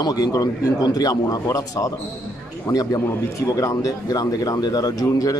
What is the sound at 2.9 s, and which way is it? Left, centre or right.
Speech, left.